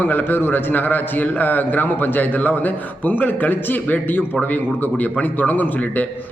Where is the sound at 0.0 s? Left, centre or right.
Left.